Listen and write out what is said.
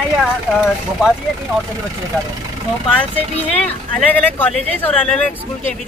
या भोपाल से या कहीं और से भी बच्चे लेकर आ रहे हैं? भोपाल से भी हैं, अलग अलग कॉलेजेस और अलग अलग स्कूल के भी।